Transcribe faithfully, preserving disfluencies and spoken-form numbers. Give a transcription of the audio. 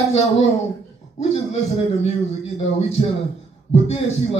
To her room, we just listening to music, you know, we chilling. But then she like,